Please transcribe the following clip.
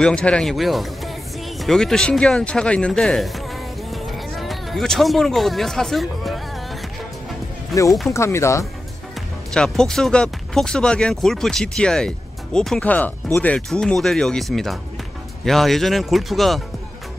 구형 차량이고요. 여기 또 신기한 차가 있는데 이거 처음 보는 거거든요. 사슴? 네, 오픈카입니다. 자, 폭스바겐 골프 GTI 오픈카 모델 두 모델이 여기 있습니다. 야, 예전엔 골프가